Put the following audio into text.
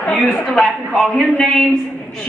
Used to laugh and call him names.